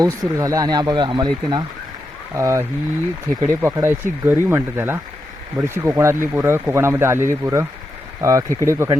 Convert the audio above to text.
पाऊस सुरू झाला आणि हा बघा, आम्हाला इथे ना ही खेकडे पकडायची गरी म्हणतात त्याला. बरीचशी कोकणातली पोरं, कोकणामध्ये आलेली पोरं खेकडे पकड.